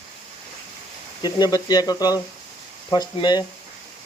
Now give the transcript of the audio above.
कितने बच्चे हैं टोटल फर्स्ट में?